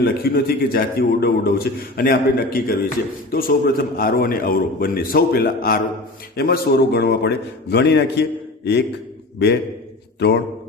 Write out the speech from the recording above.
લખ્યું નથી કે જાતિ ઓડવ ઓડવ છે અને આપણે નક્કી કરવી છે. તો સૌપ્રથમ આરોહ અને અવરોહ બંને. સૌ પહેલાં આરોહ, એમાં સ્વરો ગણવા પડે. ગણી નાખીએ: 1, 2, 3.